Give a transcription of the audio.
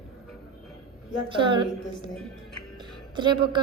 Як там вийти з неї? Треба.